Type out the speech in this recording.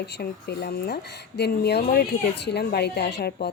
Collection পেলাম না। দেন মিয়ামরে ঢুকেছিলাম বাড়িতে আসার পথ।